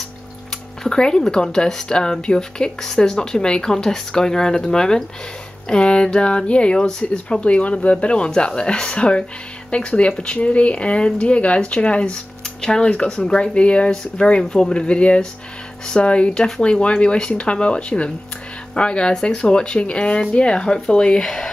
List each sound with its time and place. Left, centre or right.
0.8 s a woman's voice: left
12.6 s speech: centre